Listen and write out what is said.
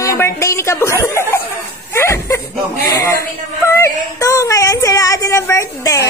Birthday ni Kabugol. Part 2! Ngayon sila ate na birthday.